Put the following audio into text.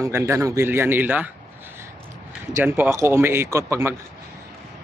Ang ganda ng villa nila. Diyan po ako umiikot pag mag